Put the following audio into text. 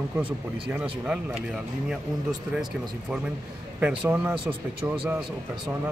Con su Policía Nacional, la línea 123, que nos informen personas sospechosas o personas.